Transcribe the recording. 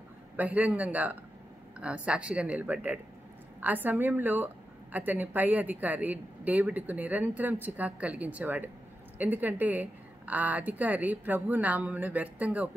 బహిరంగంగా సాక్షిగా నిలబడ్డాడు. ఆ సమయంలో అతని పై అధికారి డేవిడ్కు నిరంతరం చికాకు కలిగించేవాడు. ఎందుకంటే ఆ అధికారి ప్రభు నామమును వ్యర్థంగా